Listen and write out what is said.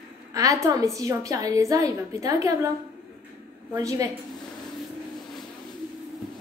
Ah, attends, mais si Jean-Pierre il les a, il va péter un câble, hein. Moi, j'y vais.